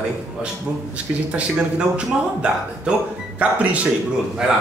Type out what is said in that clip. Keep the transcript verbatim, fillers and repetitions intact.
Hein? Acho que, acho que a gente tá chegando aqui na última rodada. Então, capricha aí, Bruno. Vai lá.